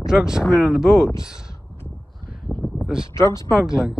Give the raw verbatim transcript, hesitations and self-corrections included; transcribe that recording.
Drugs come in on the boats. There's drug smuggling.